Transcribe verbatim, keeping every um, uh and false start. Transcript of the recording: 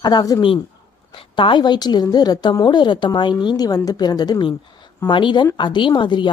அதாவது மீன். தாய் வயிற்றிலிருந்து இரத்தமோடு இரத்தமாய் நீந்தி வந்து பிறந்தது மீன். மனிதன் அதே மாதிரியா.